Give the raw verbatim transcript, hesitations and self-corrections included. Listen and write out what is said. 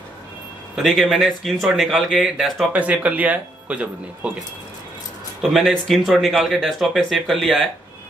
तो देखिए मैंने स्क्रीनशॉट निकाल के डेस्कटॉप पे सेव कर लिया है, कोई जरूरत नहीं, ओके। तो मैंने स्क्रीनशॉट निकाल के डेस्कटॉप पे सेव कर लिया है।